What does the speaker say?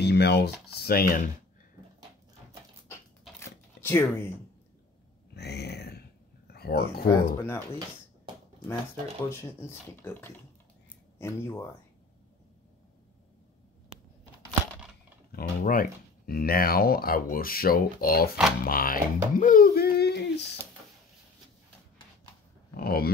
Female Saiyan. Jiren. Man, hardcore. And last but not least, Master Ocean Instinct Goku, MUI. All right, now I will show off my movies. Oh,